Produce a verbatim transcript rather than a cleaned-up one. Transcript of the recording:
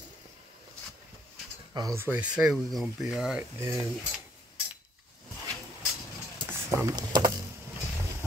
I always say we're gonna be all right then. Some.